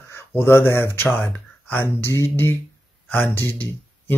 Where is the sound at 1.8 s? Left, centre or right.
Left.